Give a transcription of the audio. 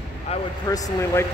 I would personally like